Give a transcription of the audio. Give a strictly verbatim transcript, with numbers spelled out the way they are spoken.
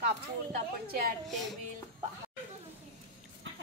কাপড়, তারপর chair, table.